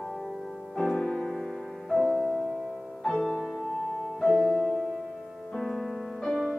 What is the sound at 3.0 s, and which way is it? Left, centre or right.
Music, centre.